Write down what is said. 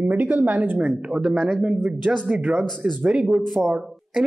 Medical management or the management with just the drugs is very good for any